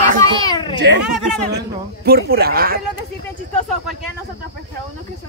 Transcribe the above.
Púrpura. Es lo que sí es chistoso, cualquiera de nosotros, pues, pero uno que son.